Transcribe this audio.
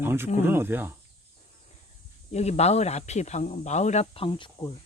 방죽골은 어디야? 여기 마을 앞이 마을 앞 방죽골.